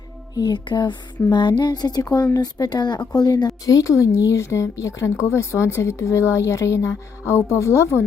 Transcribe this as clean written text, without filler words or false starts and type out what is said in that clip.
Яке в мене? Зацікавлено спитала Акулина. Світло ніжне, як ранкове сонце, відповіла Ярина, а у Павла воно.